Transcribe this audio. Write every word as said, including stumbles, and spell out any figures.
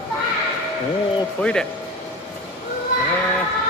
おー、トイレ。えー。